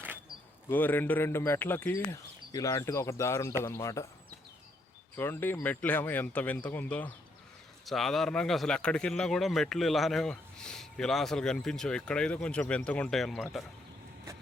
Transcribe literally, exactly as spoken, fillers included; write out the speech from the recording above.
Go రెండు రెండు మెట్లకి ఇలాంటిది ఒక దారి ఉంటుంది అనమాట. చూడండి, మెట్లు ఏమో ఎంత వింతగా ఉందో. సాధారణంగా అసలు ఎక్కడికి వెళ్ళినా కూడా మెట్లు ఇలానే ఇలా అసలు కనిపించవు. ఇక్కడైతే కొంచెం వింతగా ఉంటాయి అన్నమాట.